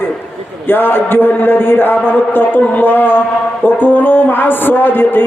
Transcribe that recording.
ইয়া আইয়ুহাল্লাযীনা আমানুত্তাকুল্লাহ ওয়া কুনু মা'আস সাদিকিন।